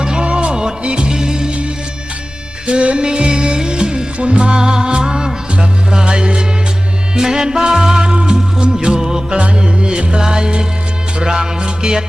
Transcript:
โทษอีกที คืนนี้คุณมากับใคร แม้นบ้านคุณอยู่ไกลไกล รังเกียจ